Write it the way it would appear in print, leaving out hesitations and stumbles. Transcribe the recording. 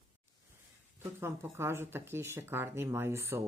Тут вам покажу такий шикарний маю соус.